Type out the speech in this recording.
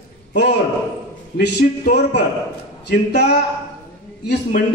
और निश्चित तौर पर चिंता इस मंडी।